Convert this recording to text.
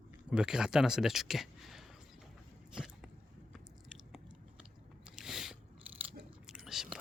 몇 개 갖다 놨어. 내가 줄게.